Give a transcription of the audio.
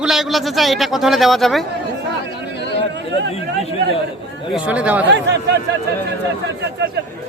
এগুলা চাচা, এটা কত হলে দেওয়া যাবে? 20 হলে দেওয়া যাবে।